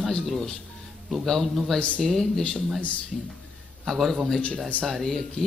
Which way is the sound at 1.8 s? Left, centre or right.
Left.